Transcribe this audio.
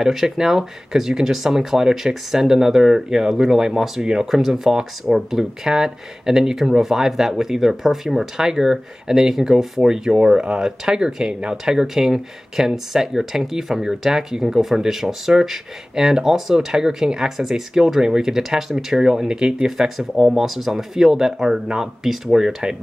Kaleidochick now, because you can just summon Kaleidochick, send another, you know, Lunalight monster, you know, Crimson Fox or Blue Cat, and then you can revive that with either Perfume or Tiger, and then you can go for your Tiger King. Now, Tiger King can set your Tenki from your deck. You can go for an additional search, and also Tiger King acts as a skill drain where you can detach the material and negate the effects of all monsters on the field that are not Beast Warrior type.